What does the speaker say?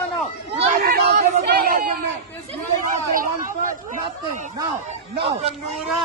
No. You guys did not give us a measurement. You did not say 1 foot, nothing. No, no.